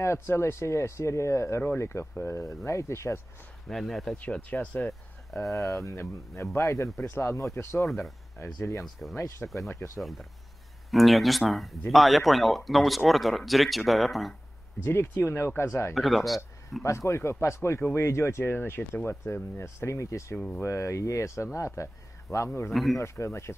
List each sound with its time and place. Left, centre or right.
0.0 s speech: left
3.6 s speech: centre
4.3 s speech: left
5.3 s speech: left
9.0 s speech: left
9.9 s speech: centre
14.8 s speech: left
15.9 s speech: centre
16.8 s speech: left
20.3 s speech: centre
20.6 s speech: left
22.7 s speech: centre
22.9 s speech: left